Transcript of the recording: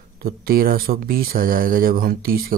तो 1320 आ जाएगा जब हम 30 का।